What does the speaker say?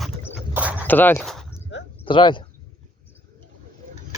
Tral. Tral.